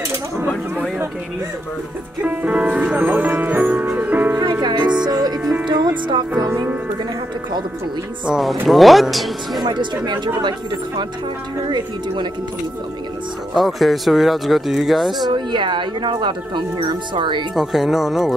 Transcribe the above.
A bunch of money, I can't eat the burger. Hi guys, so if you don't stop filming, we're gonna have to call the police. Oh, what? And my district manager would like you to contact her if you do want to continue filming in the store. Okay, so we'd have to go through you guys? So yeah, you're not allowed to film here, I'm sorry. Okay, no worries.